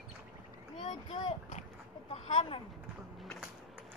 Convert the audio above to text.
We would do it with the hammer.